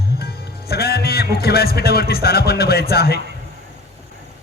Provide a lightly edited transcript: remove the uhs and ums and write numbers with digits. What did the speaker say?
सगळ्यांनी मुख्य व्यासपीठावरती स्थानापन्न व्हायचं आहे.